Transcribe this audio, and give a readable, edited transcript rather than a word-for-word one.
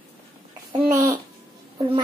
Sene.